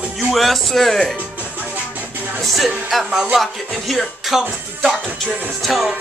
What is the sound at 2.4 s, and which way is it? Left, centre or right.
Speech, centre.